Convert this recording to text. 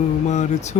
মারছো।